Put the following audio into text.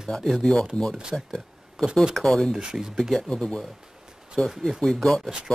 That is the automotive sector, because those core industries beget other work. So if we've got a strong